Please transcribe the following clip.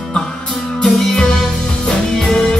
Yeah.